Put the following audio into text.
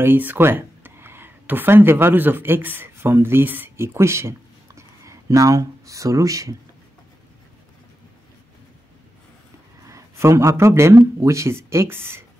A square. To find the values of x from this equation. Now, solution. From our problem, which is x